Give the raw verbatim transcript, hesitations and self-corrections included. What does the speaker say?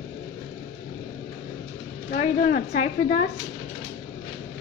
What are you doing with Cipher Dust?